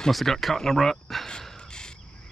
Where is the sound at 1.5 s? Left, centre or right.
Left.